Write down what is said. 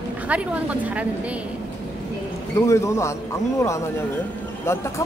아가리로 하는 건 잘하는데. 너 왜 너는 악놀 안 하냐 왜? 나 딱 한.